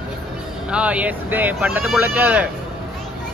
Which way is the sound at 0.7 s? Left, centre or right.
Centre.